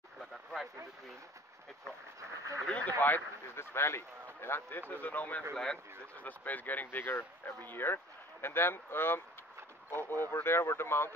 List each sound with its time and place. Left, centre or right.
0.2 s a sound: centre
2.6 s speech: centre
5.5 s speech: centre
6.2 s speech: left